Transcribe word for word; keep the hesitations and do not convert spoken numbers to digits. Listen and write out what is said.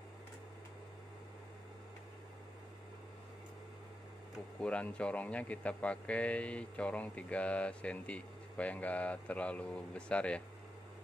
Ukuran corongnya kita pakai corong tiga sentimeter supaya nggak terlalu besar ya.